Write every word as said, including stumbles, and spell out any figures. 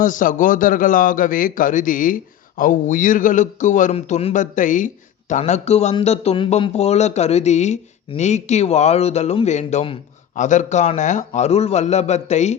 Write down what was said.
சகோதரர்களாகவே கருதி அவ்வுயிர்களுக்கு வரும் துன்பத்தை தனக்கு வந்த துன்பம் போல கருதி நீக்கி வாழுதலும் வேண்டும். அதற்கான அருள் வல்லபத்தை.